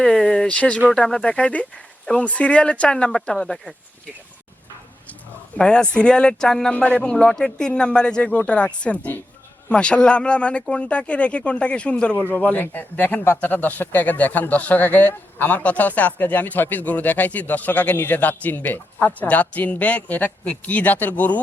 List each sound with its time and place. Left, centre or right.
0.0 s speech: centre
5.5 s speech: centre
6.7 s speech: centre